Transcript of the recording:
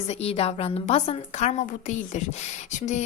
İyi davrandım. Bazen karma bu değildir. Şimdi.